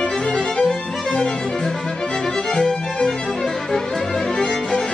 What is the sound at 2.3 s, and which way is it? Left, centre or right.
Music, centre.